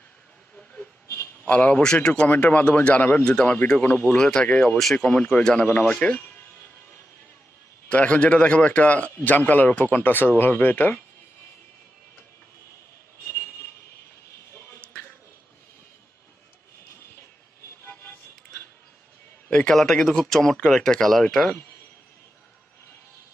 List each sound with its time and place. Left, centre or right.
1.0 s a sound: left
1.5 s a man's voice: left
2.2 s a man's voice: left
3.3 s speech: centre
3.5 s a man's voice: left
4.2 s speech: centre
5.7 s a man's voice: left
7.9 s a man's voice: left
17.8 s vehicle: left
19.7 s speech: centre